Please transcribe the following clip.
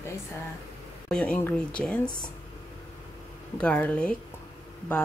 Guys ha. Yung ingredients: garlic,